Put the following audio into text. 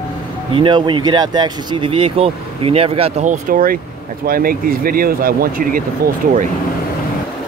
You know, when you get out to actually see the vehicle, you never got the whole story. That's why I make these videos. I want you to get the full story.